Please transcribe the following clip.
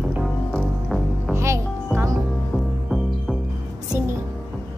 Hei, kamu. Sini.